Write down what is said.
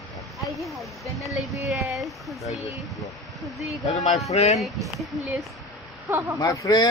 ꯑꯩꯒꯤ ꯍꯁꯕꯦꯟꯅ ꯂꯩꯕꯤꯔꯦ ꯈꯨꯖꯤ, ꯈꯨꯖꯤꯒ ꯑꯗꯨ my friend. Lips. My friend.